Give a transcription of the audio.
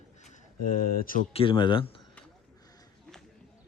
Çok girmeden.